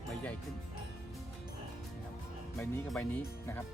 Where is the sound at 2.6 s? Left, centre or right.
Centre.